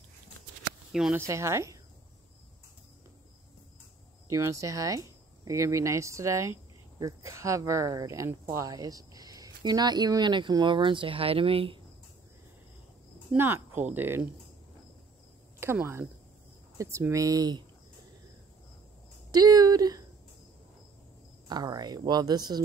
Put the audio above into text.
You want to say hi? Do you want to say hi? Are you going to be nice today? You're covered in flies. You're not even going to come over and say hi to me? Not cool, dude. Come on. It's me. Dude. All right. Well, this is